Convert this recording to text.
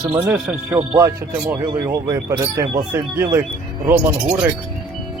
Семенишин, щоб бачити могилу його ви перед тим Василь Білик, Роман Гурик.